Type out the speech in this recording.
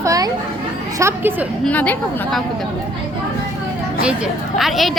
সব কিছু না দেখাবো না কাউকে দেখাবো। এই যে আর এই।